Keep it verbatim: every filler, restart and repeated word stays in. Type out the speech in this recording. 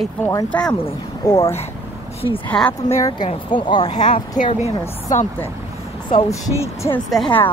Foreign family, or she's half American or half Caribbean or something. So she tends to have